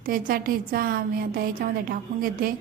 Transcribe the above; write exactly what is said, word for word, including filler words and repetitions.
त्याचा ठेचा हा मी आता याच्यामध्ये टाकून घेते.